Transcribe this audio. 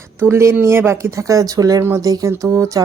তুলে নিয়ে বাকি থাকা ঝোলের মধ্যেই কিন্তু।